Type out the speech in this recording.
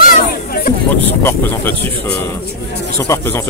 Je crois qu'ils sont pas représentatifs. Ils sont pas représentatifs.